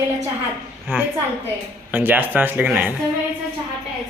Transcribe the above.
चहात ते चालतंय. पण जास्त असले की नाही ना? जास्त वेळेचा चहा प्यायचा.